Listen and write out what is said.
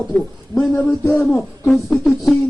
Ми наведемо конституційний.